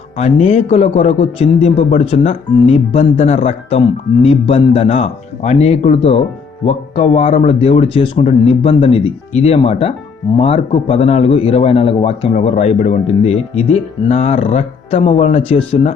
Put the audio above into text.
అనేకుల కొరకు చిందింపబడుచున్న నిబంధన రక్తం. నిబంధన అనేకులతో ఒక్క వారంలో దేవుడు చేసుకుంటున్న నిబంధన ఇది. ఇదే మాట మార్కు 14:24 వాక్యంలో కూడా రాయబడి ఉంటుంది. ఇది నా రక్తము వలన చేస్తున్న